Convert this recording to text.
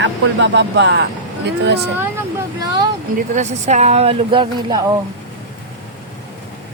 Apple bababa. Dito na siya. Ano, nagbablog. Dito na siya sa lugar nila, oh.